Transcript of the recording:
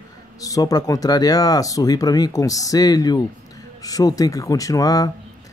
Só pra contrariar, sorri pra mim, conselho. Show tem que continuar.